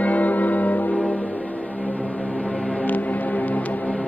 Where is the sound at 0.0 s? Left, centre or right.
Left.